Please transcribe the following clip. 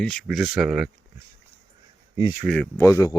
Hiçbiri sararak gitmez. Hiçbiri. Bozok.